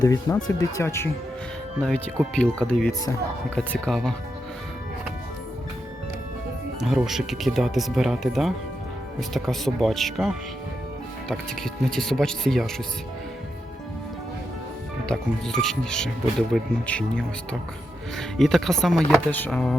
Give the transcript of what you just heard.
19 дитячий. Навіть копілка, дивіться, яка цікава. Грошики кидати, збирати, да? Ось така собачка. Так, тільки на тій собачці я щось. Так вам зручніше буде видно чи ні, ось так. І така сама є теж.